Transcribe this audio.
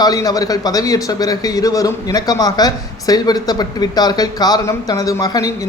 ஸ்டாலின் அவர்கள் பதவியேற்ற பிறகு இருவரும் இணக்கமாக செயல்படுத்தப்பட்டு விட்டார்கள். காரணம், தனது மகனின்.